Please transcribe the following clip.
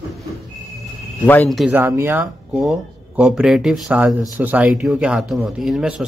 व इंतज़ामिया को कोऑपरेटिव सोसाइटियों के हाथों में होती है। इनमें।